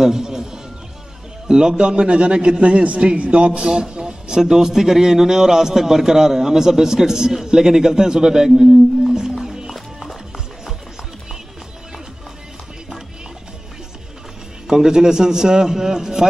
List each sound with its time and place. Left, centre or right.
0.0 s a sound: centre
1.5 s a man's voice: right
9.8 s music: centre
14.7 s a man's voice: centre